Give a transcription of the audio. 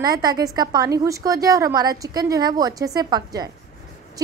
है ताकि इसका पानी खुश्क हो जाए और हमारा चिकन जो है वो अच्छे से पक जाए।